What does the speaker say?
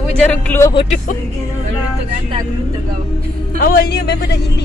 Jarum keluar bodoh. Kalau lutut kat atas, aku lutut kau. Awalnya member dah healing.